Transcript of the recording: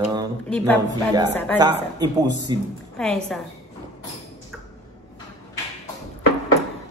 Li pa, pa gen sa, pa gen sa. Sa enposib. Pa gen sa.